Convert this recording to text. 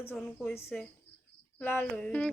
জন কইছে লাল।